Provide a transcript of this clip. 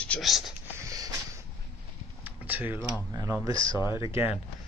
Just too long. And on this side again,